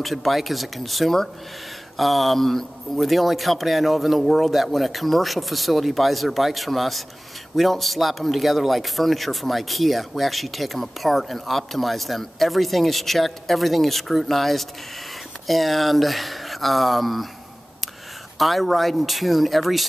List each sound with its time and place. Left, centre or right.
0.0 s a man's voice: centre
18.4 s a man's voice: centre